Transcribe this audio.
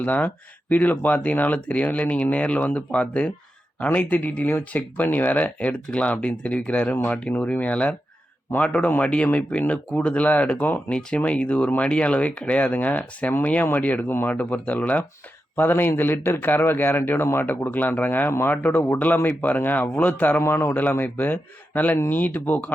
தான். வீடியோவில் பார்த்தீங்கனாலும் தெரியும், இல்லை நீங்கள் நேரில் வந்து பார்த்து அனைத்து டீட்டெயிலையும் செக் பண்ணி வேறு எடுத்துக்கலாம் அப்படின்னு தெரிவிக்கிறாரு மாட்டின் உரிமையாளர். மாட்டோட மடி அமைப்பு இன்னும் கூடுதலாக எடுக்கும். நிச்சயமாக இது ஒரு மடி அளவே கிடையாதுங்க. செம்மையாக மடி எடுக்கும். மாட்டை பொறுத்த அளவில் 15 லிட்டர் கறவை கேரண்டியோட மாட்டை கொடுக்கலான்றாங்க. மாட்டோட உடலமைப்பு பாருங்கள், அவ்வளோ தரமான உடலமைப்பு, நல்லா நீட்டு போக்கான.